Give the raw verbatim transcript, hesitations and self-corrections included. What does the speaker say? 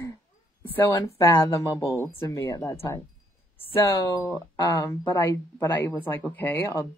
So unfathomable to me at that time. So, um, but I, but I was like, okay, I'll